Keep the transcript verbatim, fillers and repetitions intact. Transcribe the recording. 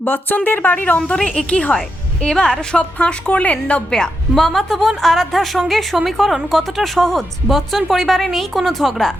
বচ্চনদের বাড়ির অন্দরে একই হয়, এবার সব ফাঁস করলেন নব্যা। মামাতো বোন আরাধ্যার সঙ্গে সমীকরণ কতটা সহজ? বচ্চন পরিবারে নেই কোনো ঝগড়া।